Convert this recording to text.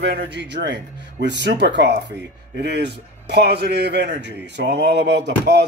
Energy drink with super coffee. It is positive energy. So I'm all about the positive.